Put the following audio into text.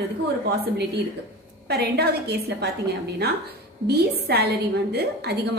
ஒரு பாசிபிலிட்டி இருக்கு. இப்போ ரெண்டாவது கேஸ்ல பாத்தீங்க அப்படின்னா பி சேலரி வந்து அதிகமாக.